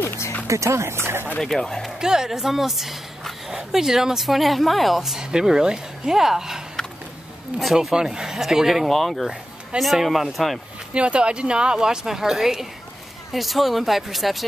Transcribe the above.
Good times. How'd it go? Good. It was almost, we did almost 4.5 miles. Did we really? Yeah. It's so funny. We're getting longer. I know. Same amount of time. You know what though? I did not watch my heart rate. I just totally went by perception.